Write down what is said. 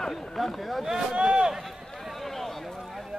Dante, Dante, Dante.